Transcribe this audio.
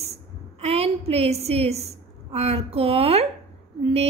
And places are called names.